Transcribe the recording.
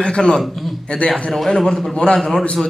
Wixii ka nool ee dayactiran waa inuu horta bal moraalka loo dhiso.